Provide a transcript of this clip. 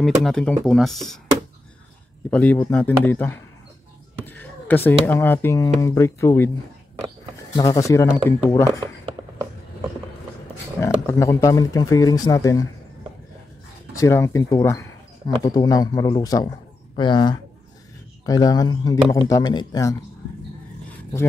Gamitin natin tong punas. Ipalibot natin dito. Kasi ang ating brake fluid nakakasira ng pintura. Ayan. Pag na-contaminate yung fairings natin, sira ang pintura, matutunaw, malulusaw. Kaya kailangan hindi makontaminate. Ayan.